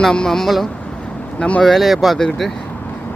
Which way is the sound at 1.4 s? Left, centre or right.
Centre.